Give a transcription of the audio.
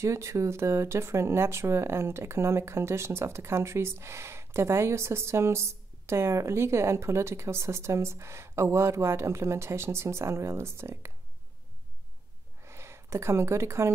Due to the different natural and economic conditions of the countries, their value systems, their legal and political systems, a worldwide implementation seems unrealistic. The Common Good Economy.